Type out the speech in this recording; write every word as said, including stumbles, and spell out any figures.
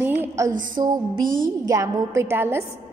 May also be gamopetalous.